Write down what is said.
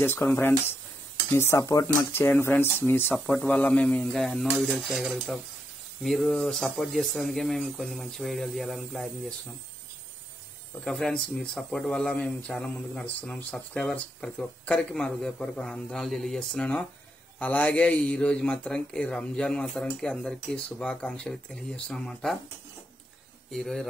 చేసుకోండి ఫ్రెండ్స్. మీ సపోర్ట్ మాకు చేయండి ఫ్రెండ్స్. మీ సపోర్ట్ వల్ల మేము ఇంకా ఎన్నో వీడియోలు చేయగలుగుతాం. మీరు సపోర్ట్ చేస్తున్నందుకే మేము కొన్ని మంచి వీడియోలు చేయాలని ప్లాన్ చేస్తున్నాం. ఓకే ఫ్రెండ్స్, మీ సపోర్ట్ వల్ల మేము చాలా ముందుకు నడుస్తున్నాం. సబ్స్క్రైబర్స్ ప్రతి ఒక్కరికి మా హృదయపూర్వక వందనాలు తెలియజేస్తున్నాను. అలాగే ఈ రోజు మాత్రంకి రంజాన్ మాత్రంకి అందరికీ శుభాకాంక్షలు తెలియజేస్తున్నాం అన్నమాట. ఈరోజు.